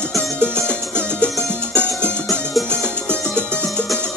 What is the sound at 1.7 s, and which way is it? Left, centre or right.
Music, centre.